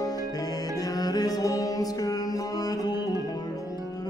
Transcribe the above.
Et bien les onces que me douloureux.